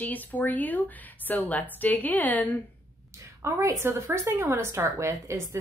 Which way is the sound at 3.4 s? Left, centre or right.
Right.